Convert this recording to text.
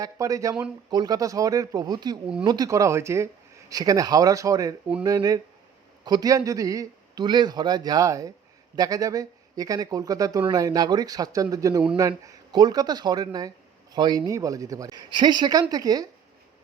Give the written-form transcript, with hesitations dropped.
একপারে যেমন কলকাতা শহরের প্রভূতি উন্নতি করা হয়েছে, সেখানে হাওড়া শহরের উন্নয়নের খতিয়ান যদি তুলে ধরা যায়, দেখা যাবে এখানে কলকাতার তুলনায় নাগরিক স্বাচ্ছন্দ্যের জন্য উন্নয়ন কলকাতা শহরের ন্যায় হয়নি বলা যেতে পারে। সেখান থেকে।